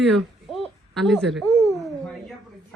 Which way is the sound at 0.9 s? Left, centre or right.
Centre.